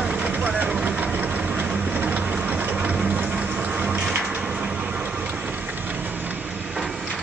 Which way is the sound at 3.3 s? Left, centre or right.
Centre.